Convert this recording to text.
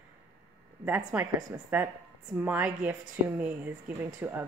That's my Christmas. That's my gift to me, is giving to others.